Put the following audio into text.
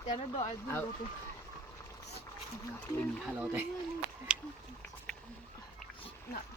Ka ni ha lo te.